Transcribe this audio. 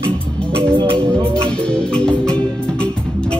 (no speech)